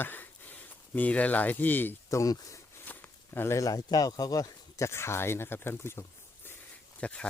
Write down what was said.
มีหลาย ๆ ที่ตรง หลาย ๆ เจ้าเขาก็จะขายนะครับ ท่านผู้ชม จะขาย